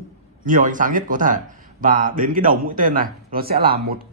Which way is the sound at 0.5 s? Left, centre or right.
Centre.